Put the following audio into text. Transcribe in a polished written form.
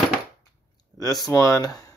This one.